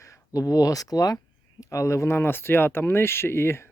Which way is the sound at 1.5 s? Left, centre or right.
Left.